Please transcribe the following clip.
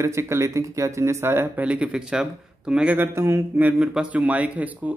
Check कर लेते हैं कि क्या चेंजेस आया है पहले की अपेक्षा। अब तो मैं क्या करता हूँ, मेरे पास जो माइक है इसको